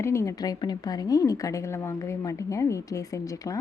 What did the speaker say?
நீங்கள் ட்ரை பண்ணி பாருங்கள். இனி கடைகளில் வாங்கவே மாட்டீங்க, வீட்டிலேயே செஞ்சுக்கலாம்.